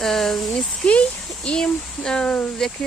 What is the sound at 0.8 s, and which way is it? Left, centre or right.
Speech, centre.